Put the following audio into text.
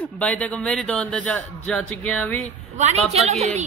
भाई देखो मेरी तो अंदर जा चुकी हैं अभी। पापा की।